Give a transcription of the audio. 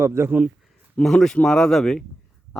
যখন মানুষ মারা যাবে।